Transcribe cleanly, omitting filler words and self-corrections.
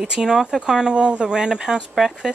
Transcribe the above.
Teen Author Carnival, the Random House Breakfast.